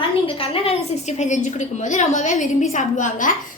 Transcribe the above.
நீங்கள் கருணக்கிழங்கு 65 செஞ்சு கொடுக்கும்போது ரொம்பவே விரும்பி சாப்பிடுவாங்க.